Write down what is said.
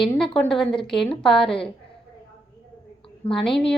என்ன கொண்டு வந்திருக்கேன்னு பாரு. மனைவி.